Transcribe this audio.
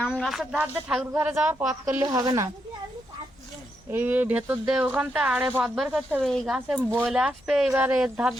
আম গাছের ধার দিয়ে ঠাকুর ঘরে যাওয়ার পথ করলে হবে না, এই ভেতর দিয়ে ওখান থেকে আড়ে পথ বের করতে হবে। এই গাছে বলে আসবে, এবার এর ধার।